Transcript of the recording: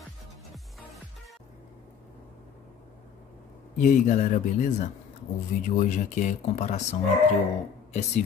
E aí galera, beleza? O vídeo hoje aqui é comparação entre o S.